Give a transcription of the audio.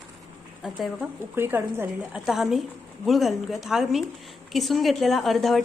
आता हे बघा, उकळी काढून झालेली आहे. आता हा मी गूळ घालून घेऊयात. हा मी किसून घेतलेला अर्धा वाटी.